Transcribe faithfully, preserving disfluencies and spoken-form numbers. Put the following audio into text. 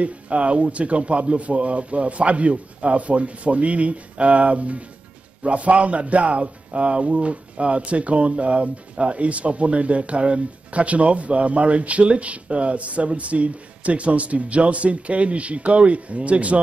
Uh, will take on Pablo for uh, uh, Fabio uh, for Fognini. Um, Rafael Nadal uh, will uh, take on um, uh, his opponent there, Karen Khachanov. Uh, Marin Cilic, uh, seventh seed, takes on Steve Johnson. Kei Nishikori mm. takes on.